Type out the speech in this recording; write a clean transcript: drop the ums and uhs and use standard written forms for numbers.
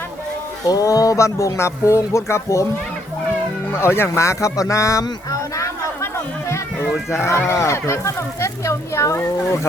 โอ้ บ้านบงนาโป่งพุ้นครับผม เอาหยังมาครับ เอาน้ำ เอาน้ำ เอาขนมเส้น โอ้ สาธุ ขนมเส้นเพียวๆ โอ้ คร